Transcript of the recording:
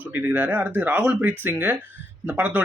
சூட்டியிருக்கிறாரு. அடுத்து ராகுல் பிரீத் சிங்கு இந்த படத்தோட.